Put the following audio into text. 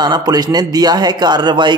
थाना पुलिस ने दिया है कार्रवाई।